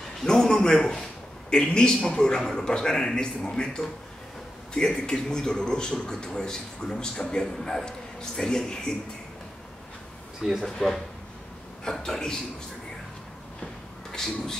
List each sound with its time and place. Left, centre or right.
0.2 s a man's voice: centre
10.4 s speech: centre
11.8 s a man's voice: centre
14.1 s speech: centre